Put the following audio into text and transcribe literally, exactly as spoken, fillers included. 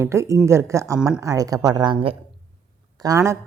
இங்கே இருக்க அம்மன் அழைக்கப்படுறாங்க. காண.